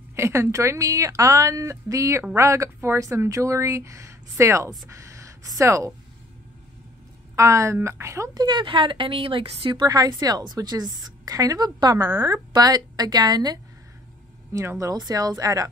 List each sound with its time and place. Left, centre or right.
0.1 s speech: right
7.3 s speech: right
8.4 s speech: right
9.8 s a woman's voice: right
14.5 s a woman's voice: right